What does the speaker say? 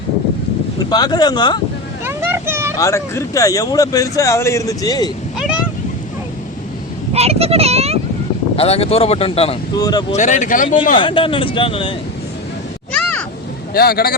நீ பாக்கலையாங்க? எங்க இருக்கு? அட கிருக்கா, எவ்வளவு பெருசா அதுல இருந்துச்சு. எடுத்துக்கிடு. அது அங்க தூரப்பட்டு வந்துட்டானு. தூர போ. சரி, ரைட்டு, கிளம்புவோமா? வேண்டாம்னு நினைச்சிட்டானே. ஏன் கிடக்குற?